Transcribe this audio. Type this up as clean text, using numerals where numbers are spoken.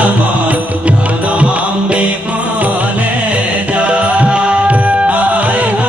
জনম বিফলে যায়।